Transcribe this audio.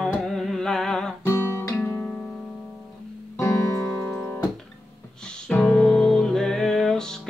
Loud. Soulless.